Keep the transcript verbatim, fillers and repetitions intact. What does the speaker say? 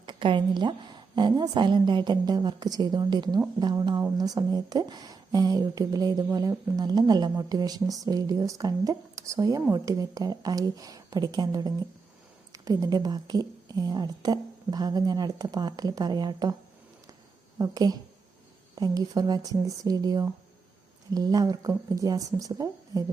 കഴിഞ്ഞില്ല. ഞാൻ സൈലൻ്റായിട്ട് എൻ്റെ വർക്ക് ചെയ്തുകൊണ്ടിരുന്നു. ഡൗൺ ആവുന്ന സമയത്ത് യൂട്യൂബിലെ ഇതുപോലെ നല്ല നല്ല മോട്ടിവേഷൻസ് വീഡിയോസ് കണ്ട് സ്വയം മോട്ടിവേറ്റ് ആയി പഠിക്കാൻ തുടങ്ങി. അപ്പോൾ ഇതിൻ്റെ ബാക്കി അടുത്ത ഭാഗം ഞാൻ അടുത്ത പാർട്ടിൽ പറയാം കേട്ടോ. Okay, thank you for watching this video. എല്ലാവർക്കും വിജയാശംസകൾ നേരുന്നു.